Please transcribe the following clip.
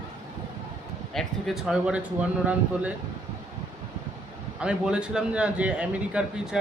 1 থেকে 6 ওভারে 54 রান তোলে। আমি বলেছিলাম না যে আমেরিকার পিচ।